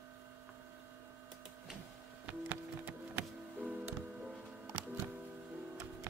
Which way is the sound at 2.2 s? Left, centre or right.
Right.